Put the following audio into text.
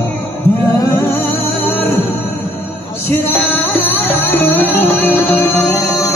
Bir.